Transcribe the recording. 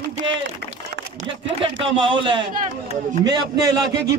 क्योंकि ये क्रिकेट का माहौल है, मैं अपने इलाके की।